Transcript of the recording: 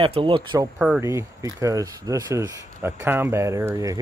Have to look so purty because this is a combat area.